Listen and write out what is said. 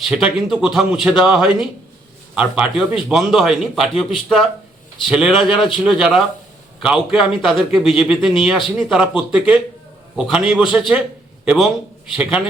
সেটা কিন্তু কোথাও মুছে দেওয়া হয়নি। আর পার্টি অফিস বন্ধ হয়নি। পার্টি অফিসটা ছেলেরা যারা ছিল, যারা কাউকে আমি তাদেরকে বিজেপিতে নিয়ে আসিনি, তারা প্রত্যেকে ওখানেই বসেছে এবং সেখানে।